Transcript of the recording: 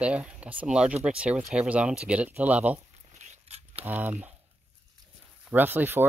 There, got some larger bricks here with pavers on them to get it to level. Roughly 4